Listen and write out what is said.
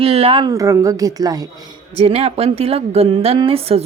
लाल रंग घेतला आहे, जेणे आपण तिला गंधाने सजवू.